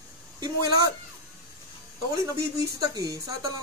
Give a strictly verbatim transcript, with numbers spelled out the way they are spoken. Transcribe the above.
Imuwi lahat. Tawali nabibwisit ak eh. Satan.